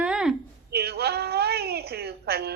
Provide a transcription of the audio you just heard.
ถือว่าถือพัน